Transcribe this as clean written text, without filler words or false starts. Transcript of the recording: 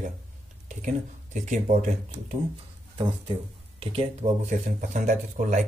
ठीक है ना। तो इसकी इंपॉर्टेंस तुम समझते हो, ठीक है। तो बाबू सेशन पसंद आए तो इसको लाइक।